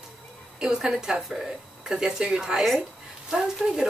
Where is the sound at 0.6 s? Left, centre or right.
Centre.